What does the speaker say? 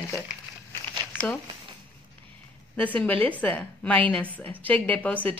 So the symbol is minus. Check deposit.